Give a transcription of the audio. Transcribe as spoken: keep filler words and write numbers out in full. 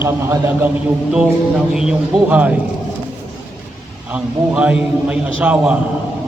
Mahalagang yugto ng inyong buhay, ang buhay may asawa.